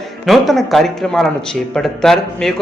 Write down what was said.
నూతన కార్యక్రమాలను చేపడతారు. మీ యొక్క